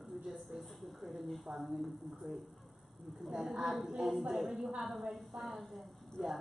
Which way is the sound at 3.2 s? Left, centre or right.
Centre.